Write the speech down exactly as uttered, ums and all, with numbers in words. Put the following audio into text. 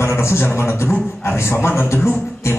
Manan-drafozana manan-doloha, ary rehefa manan-doloha dia.